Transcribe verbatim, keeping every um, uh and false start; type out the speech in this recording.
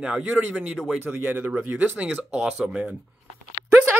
Now, you don't even need to wait till the end of the review. This thing is awesome, man. This